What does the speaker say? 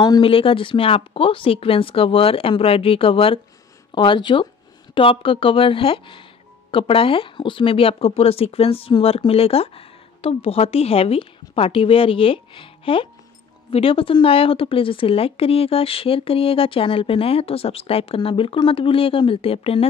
मिलेगा जिसमें आपको सीक्वेंस का वर्क, एम्ब्रॉयडरी का वर्क और जो टॉप का कवर है, कपड़ा है, उसमें भी आपको पूरा सीक्वेंस वर्क मिलेगा। तो बहुत ही heavy party wear ये है। वीडियो पसंद आया हो तो प्लीज़ इसे लाइक करिएगा, शेयर करिएगा। चैनल पे नए हैं तो सब्सक्राइब करना बिल्कुल मत भूलिएगा। मिलते हैं अपने नेक्स्ट।